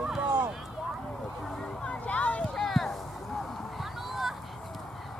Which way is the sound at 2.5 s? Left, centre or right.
Centre.